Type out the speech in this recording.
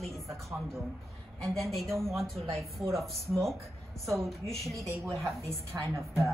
It's a condom, and then they don't want to like full of smoke, so usually they will have this kind of the.